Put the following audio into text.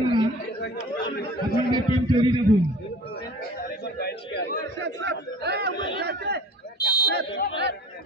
আপনাদের টিম তৈরি রাখুন।